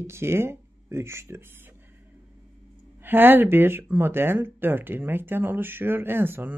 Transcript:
2, 3 düz. Her bir model 4 ilmekten oluşuyor. En son.